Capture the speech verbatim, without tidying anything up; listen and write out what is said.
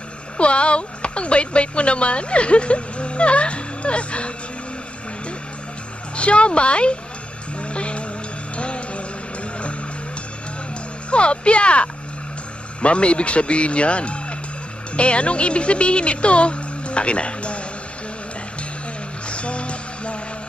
Wow! Ang bait-bait mo naman. Siomai? Hopya! Ma'am, may ibig sabihin yan. Eh, anong ibig sabihin nito? Akin na.